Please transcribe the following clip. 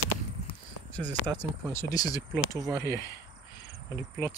This is the starting point. So this is the plot over here, and the plot